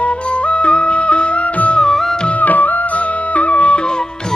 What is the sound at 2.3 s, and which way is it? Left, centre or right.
Music, left.